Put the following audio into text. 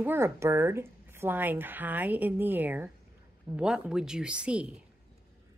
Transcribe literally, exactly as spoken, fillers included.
You were a bird flying high in the air, what would you see?